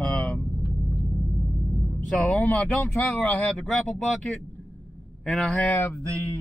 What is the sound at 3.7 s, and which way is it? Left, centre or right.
Speech, centre.